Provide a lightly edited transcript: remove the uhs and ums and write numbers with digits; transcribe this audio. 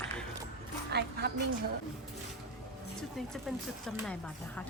ไอภาพนิ่งเถอะ จุดนี้จะเป็นจุดจำหน่ายบัตรนะคะ